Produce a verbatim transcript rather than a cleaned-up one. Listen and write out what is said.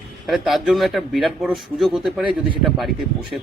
তাহলে তার জন্য একটা বিরাট বড় সুযোগ হতে পারে যদি সেটা বাড়িতে বসে।